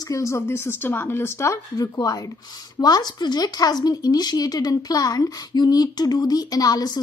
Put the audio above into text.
Skills of the system analyst are required. Once project has been initiated and planned, you need to do the analysis.